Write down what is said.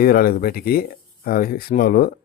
ఏవి రాలేదు బయటికి ఆ సినిమాలు.